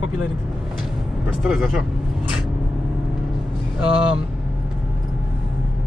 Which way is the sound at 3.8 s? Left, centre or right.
Left.